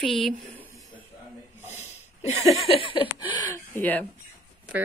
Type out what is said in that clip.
Yeah.